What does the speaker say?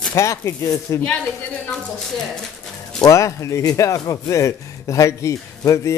Packages and Yeah, they did an Uncle Sid. What? Yeah, Uncle Sid. Like he with the.